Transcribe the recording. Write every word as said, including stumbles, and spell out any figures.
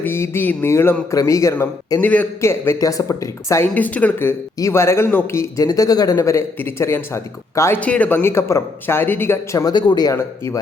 വീതി, നീളം, ക്രമീകരണം എന്നിവയൊക്കെ വ്യത്യാസപ്പെട്ടിരിക്കും. സയന്റിസ്റ്റുകൾക്ക് ഈ വരകൾ നോക്കി ജനിതക ഘടന വരെ തിരിച്ചറിയാൻ സാധിക്കും. കാഴ്ചയുടെ ഭംഗിക്കപ്പുറം ശാരീരിക ക്ഷമത കൂടിയാണ് ഈ വര.